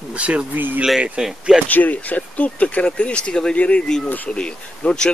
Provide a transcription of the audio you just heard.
Servile, Sì. Piaggeria, cioè tutte caratteristiche degli eredi di Mussolini. Non ce